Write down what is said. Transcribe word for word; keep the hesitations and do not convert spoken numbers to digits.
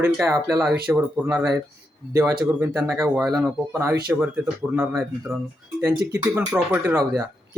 वडील काय आपल्याला आयुष्यभर पुरणार नाहीत. देवाच्या कृपेने त्यांना काय व्हायला नको, पण आयुष्यभर ते तर पुरणार नाहीत मित्रांनो. त्यांची किती पण प्रॉपर्टी राहू द्या.